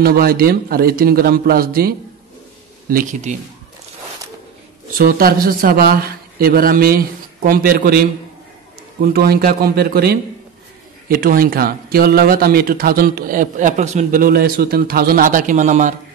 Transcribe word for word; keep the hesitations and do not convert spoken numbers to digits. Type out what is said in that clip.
বহাই দিম আৰু এই তিনি গ্ৰাম প্লাছ দি লিখি দিম। চ' তাৰপিছত চাবা, এইবাৰ আমি কম্পেয়াৰ কৰিম। কোনটো সংখ্যা কম্পেয়াৰ কৰিম? এইটো সংখ্যা কিহৰ লগত? আমি এইটো thousand approximate value ওলাই আছোঁ। তেনে থাউজেণ্ড আধা কিমান আমাৰ?